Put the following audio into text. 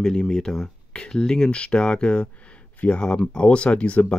mm Klingenstärke. Wir haben außer diese